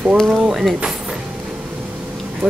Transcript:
4 roll, and it's